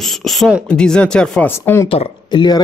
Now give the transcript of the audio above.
Sont des interfaces entre les.